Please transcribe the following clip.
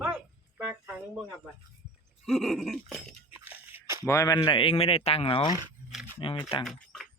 เฮ้ยมาทางนึงบ่งับไป บอยมันเองไม่ได้ตั้งเนาะ ยังไม่ตั้ง